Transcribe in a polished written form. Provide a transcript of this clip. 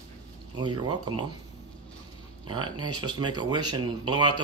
Well, you're welcome, Mom. All right, now you're supposed to make a wish and blow out